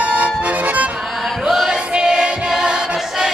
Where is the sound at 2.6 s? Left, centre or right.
Right.